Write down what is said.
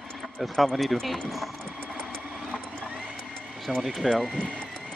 Dat gaan we niet doen. Dat is helemaal niks voor jou.